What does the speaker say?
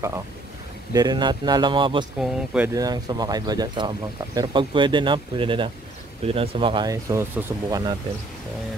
Oh. Di rin natin alam mga boss kung pwede nang sumakay ba dyan sa mga bangka. Pero pag pwede na, pwede na. Pwede na sumakay. So susubukan natin. So, ayan.